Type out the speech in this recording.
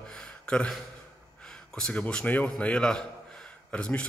Kar, ko se ga boš najel, najela, razmišljal.